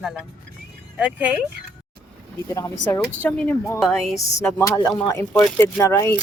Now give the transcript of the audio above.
Na lang. Okay? Dito na kami sa Rose Mini Mall. Guys, nagmahal ang mga imported na rice.